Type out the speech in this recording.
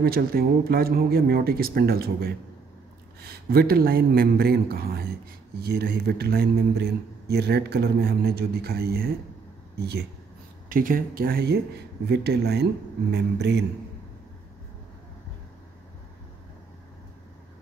में चलते हैं। ओप्लाज्म हो गया, मियोटिक स्पिंडल्स हो गए। विटलाइन मेम्ब्रेन कहाँ है? ये रही विटलाइन मेम्ब्रेन, ये रेड कलर में हमने जो दिखाई है ये, ठीक है, क्या है ये? Vitelline membrane.